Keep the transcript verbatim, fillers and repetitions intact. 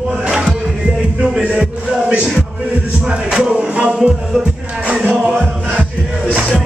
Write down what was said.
If they knew me, they would love me. I'm really just trying to grow. I'm one of a kind and hard. I'm not your average.